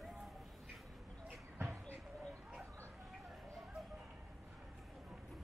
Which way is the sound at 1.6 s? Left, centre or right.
Right.